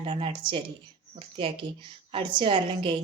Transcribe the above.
നല്ലോണം അടിച്ചു വാരി വൃത്തിയാക്കി. അടിച്ചു വാരലും കഴിഞ്ഞ്.